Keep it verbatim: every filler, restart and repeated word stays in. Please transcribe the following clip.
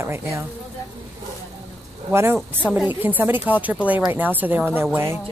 Right now. Why don't somebody, can somebody call triple A right now so they're on their way?